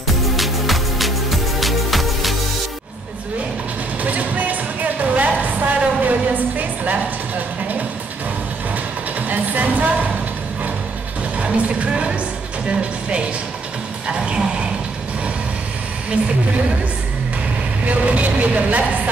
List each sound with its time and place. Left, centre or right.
0.4 s music: centre
4.0 s music: right
9.3 s music: right
11.3 s music: right
17.8 s music: right